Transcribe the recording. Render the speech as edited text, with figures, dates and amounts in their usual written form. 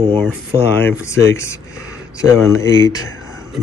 4, 5, 6, 7, 8.